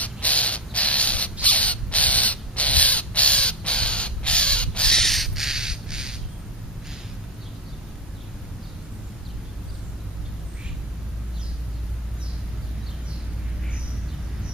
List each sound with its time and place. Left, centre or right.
0.0 s a sound: left
1.4 s crow: left
5.3 s squawk: centre